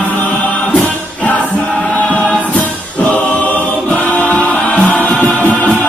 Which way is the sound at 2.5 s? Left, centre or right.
Left.